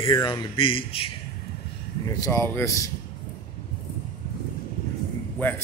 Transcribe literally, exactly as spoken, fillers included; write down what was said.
Here on the beach, and it's all this wet.